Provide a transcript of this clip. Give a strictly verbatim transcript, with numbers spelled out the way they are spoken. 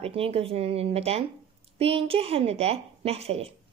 Gözlənilmədən birinci həmlədə məhv edir.